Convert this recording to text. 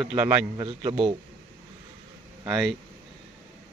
Rất là lành và rất là bổ. Đấy.